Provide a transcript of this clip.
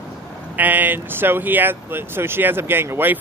And so she ends up getting away.